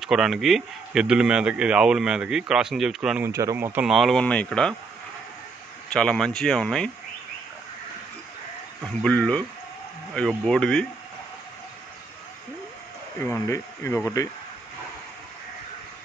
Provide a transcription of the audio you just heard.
చేయించుకోవడానికి ఎద్దుల మీద, ఆవుల మీదకి క్రాసింగ్ చేయించుకోవడానికి ఉంచారు. మొత్తం 4 ఉన్నాయి ఇక్కడ. చాలా మంచిగా ఉన్నాయి బుల్లు. అయ్యో బోర్డుది ఇవ్వండి, ఇది ఒకటి.